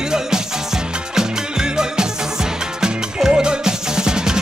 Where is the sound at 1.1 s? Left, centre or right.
Centre.